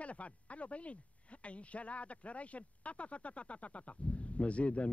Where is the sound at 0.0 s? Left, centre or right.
Left.